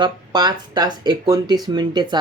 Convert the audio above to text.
5 तास 29 मिनिटे.